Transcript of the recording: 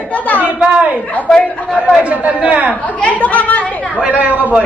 Hindi, Pai. Apay, tinapay, sa na. Okay, ito ka nga. Boy, layo ka, boy.